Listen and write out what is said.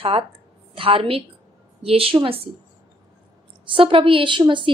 अर्थात धार्मिक यीशु मसीह। सो प्रभु यीशु मसीह।